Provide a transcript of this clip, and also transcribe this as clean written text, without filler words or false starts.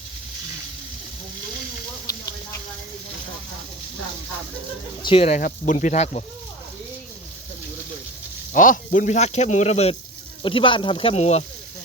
ชื่ออะไรครับ บุญพิทักษ์บ่ อ๋อ บุญพิทักษ์แคบหมูระเบิดโอ้ที่บ้านทำแคบหมูเหรอ?